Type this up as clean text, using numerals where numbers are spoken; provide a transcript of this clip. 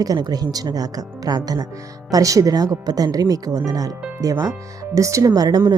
అనుగ్రహించునుగాక. ప్రార్థన. పరిశుద్ధుడా, గొప్ప తండ్రి, మీకు వందనాలు. దేవా, దుష్టుల మరణమును.